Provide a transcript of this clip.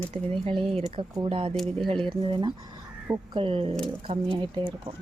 விதைகளே இருக்கக்கூடாது. விதைகள் இருந்ததுன்னா பூக்கள் கம்மியாயிட்டே இருக்கும்.